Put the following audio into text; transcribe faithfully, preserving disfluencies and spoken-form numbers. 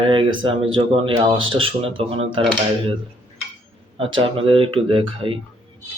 হয়ে গেছে। আমি যখন এই আওয়াজটা শুনে তখন তারা বাইরে হয়ে যায়। আচ্ছা, আপনাদের একটু দেখাই।